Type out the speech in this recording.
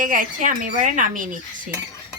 গেছে, আমি এবারে নামিয়ে নিচ্ছি।